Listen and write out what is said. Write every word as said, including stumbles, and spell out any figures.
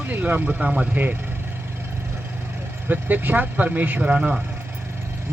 लीलामृतामध्ये प्रत्यक्षात परमेश्वरानं.